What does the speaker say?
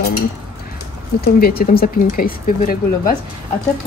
No tą, wiecie, tą zapinkę i sobie wyregulować. A te